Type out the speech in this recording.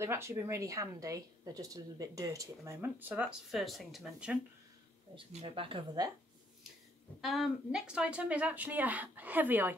They've actually been really handy. They're just a little bit dirty at the moment, so that's the first thing to mention. Those can go back over there. Next item is actually a heavy item.